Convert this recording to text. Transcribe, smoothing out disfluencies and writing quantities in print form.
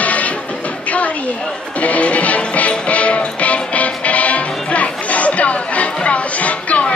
Cartier. Black Star Frost.